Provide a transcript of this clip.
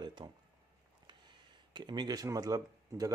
देता हूँ कि इमिग्रेशन मतलब जगह।